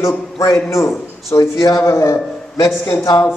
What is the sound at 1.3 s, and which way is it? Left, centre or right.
Speech, left.